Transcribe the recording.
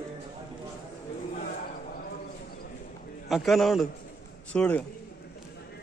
అక్కనే ఉండు చూడు.